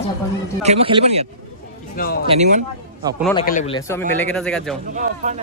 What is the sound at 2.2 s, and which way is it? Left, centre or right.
A man's voice, centre.